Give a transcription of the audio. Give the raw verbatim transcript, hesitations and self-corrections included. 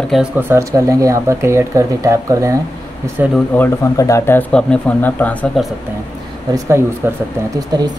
क्या उसको सर्च कर लेंगे, यहाँ पर क्रिएट कर दी टैप कर देना है। इससे ओल्ड फ़ोन का डाटा है उसको अपने फ़ोन में आप ट्रांसफ़र कर सकते हैं और इसका यूज़ कर सकते हैं। तो इस तरीके।